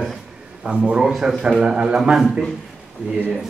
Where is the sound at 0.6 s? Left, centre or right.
Right.